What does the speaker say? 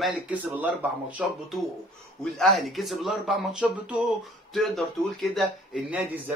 كسب الأربع ماتشات بتوعه والأهلي كسب الأربع ماتشات بتوعه، تقدر تقول كده النادي الزمالك.